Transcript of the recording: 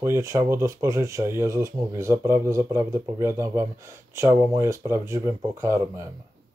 Swoje ciało do spożycia. Jezus mówi: zaprawdę, zaprawdę powiadam wam, ciało moje jest prawdziwym pokarmem.